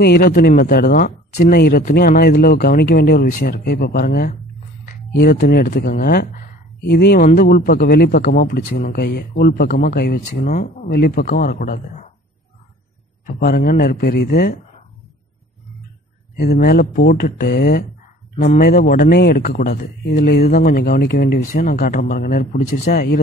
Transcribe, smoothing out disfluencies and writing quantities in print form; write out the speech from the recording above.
ஈரத்துணி method தான், சின்ன ஈரத்துணி. ஆனால் இதில் கவனிக்க வேண்டிய ஒரு விஷயம் இருக்குது. இப்போ பாருங்கள், ஈரத்துணி எடுத்துக்கோங்க. இதையும் வந்து உள்பக்கம் வெளிப்பக்கமாக பிடிச்சிக்கணும். கையை உள்பக்கமாக கை வச்சுக்கணும், வெளிப்பக்கம் வரக்கூடாது. இப்போ பாருங்கள், நெருப்பு எரியுது. இது மேலே போட்டுட்டு நம்ம இதை உடனே எடுக்கக்கூடாது. இதில் இதுதான் கொஞ்சம் கவனிக்க வேண்டிய விஷயம். நான் காட்டுறேன் பாருங்கள், நெருப்பு பிடிச்சிருச்சா? ஈர